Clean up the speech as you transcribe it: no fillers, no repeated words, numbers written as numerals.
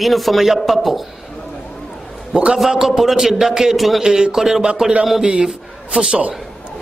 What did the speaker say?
Uniform ya purple. Bwekavaako poloti eddako ekolero bakoleramu bifuso.